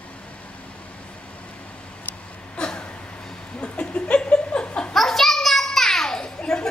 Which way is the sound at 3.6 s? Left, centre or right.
Left.